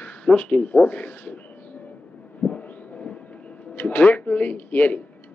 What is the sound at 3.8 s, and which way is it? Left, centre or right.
Speech, left.